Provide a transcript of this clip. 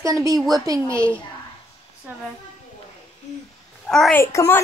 Gonna be whipping me. 7. All right, come on.